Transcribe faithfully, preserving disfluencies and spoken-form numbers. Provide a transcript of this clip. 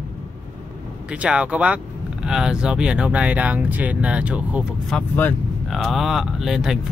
Kính chào các bác. À, gió biển hôm nay đang trên chỗ khu vực Pháp Vân. Đó, lên thành phố.